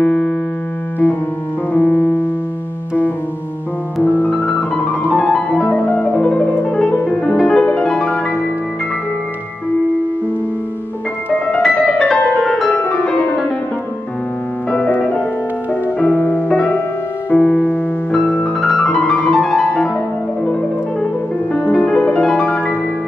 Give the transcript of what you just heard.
(no speech)